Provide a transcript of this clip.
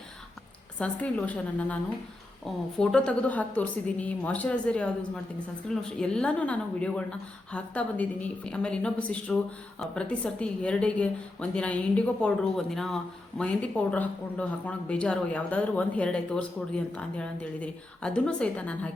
Sunscreen ಲೋಷನನ್ನು ನಾನು photo ತೆಗೆದು ಹಾಕಿ ತೋರಿಸಿದ್ದೀನಿ. ಮಾಯ್ಶ್ಚರೈಸರ್ ಯಾವ್ದು ಯೂಸ್ ಮಾಡ್ತೀನಿ, ಸನ್ಸ್ಕ್ರೀನ್ ಲೋಷನ್ ಎಲ್ಲನೂ ನಾನು ವಿಡಿಯೋಗಳನ್ನ ಹಾಕ್ತಾ ಬಂದಿದ್ದೀನಿ. ಆಮೇಲೆ ಇನ್ನೊಬ್ಬ ಸಿಸ್ಟ್ರು ಪ್ರತಿ ಸರ್ತಿ ಹೇರ್ ಡೇಗೆ ಒಂದಿನ ಇಂಡಿಗೋ ಪೌಡ್ರು, ಒಂದಿನ ಮೆಹಂದಿ ಪೌಡ್ರ್ ಹಾಕ್ಕೊಳಕ್ಕೆ ಬೇಜಾರು, ಯಾವುದಾದ್ರೂ ಒಂದು ಹೇರ್ ಡೈ ತೋರಿಸ್ಕೊಡ್ರಿ ಅಂತ ಹೇಳಿದಿರಿ. ಅದನ್ನು ಸಹಿತ ನಾನು ಹಾಕಿ.